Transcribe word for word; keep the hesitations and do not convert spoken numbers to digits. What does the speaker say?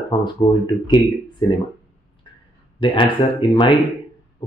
Platforms going to kill cinema? The answer, in my